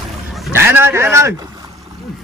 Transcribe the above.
Chạy anh ơi, chạy anh ơi.